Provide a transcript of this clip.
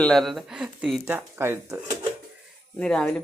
പിള്ളേരുടെ തീറ്റ കഴുത്ത്. ഇന്ന് രാവിലെ.